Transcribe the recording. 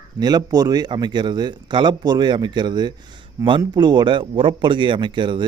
நிலப்போர்வை அமைக்கிறது, களப்போர்வை அமைக்கிறது, மண்புழுவோட உரப்படுகை அமைக்கிறது.